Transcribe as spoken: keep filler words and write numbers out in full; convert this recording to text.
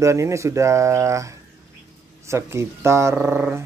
Dan ini sudah sekitar.